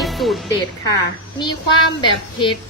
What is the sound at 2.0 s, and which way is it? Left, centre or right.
Speech, centre.